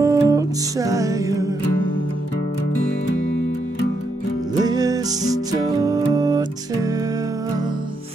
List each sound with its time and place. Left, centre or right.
0.0 s music: centre
4.6 s music: centre